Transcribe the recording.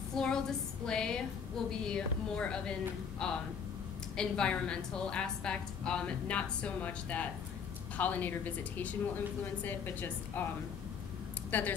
Floral display will be more of an environmental aspect, not so much that pollinator visitation will influence it, but just that there's